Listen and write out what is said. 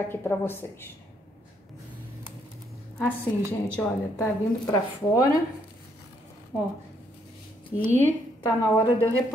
Aqui pra vocês. Assim, gente, olha, tá vindo pra fora, ó. E tá na hora de eu